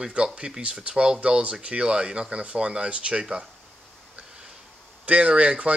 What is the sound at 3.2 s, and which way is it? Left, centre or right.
Speech, centre.